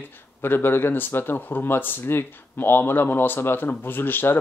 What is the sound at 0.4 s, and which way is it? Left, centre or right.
Speech, left.